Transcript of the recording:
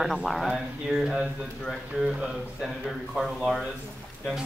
Lara. I'm here as the director of Senator Ricardo Lara's Young